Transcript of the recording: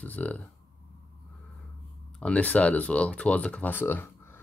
There's on this side as well, towards the capacitor.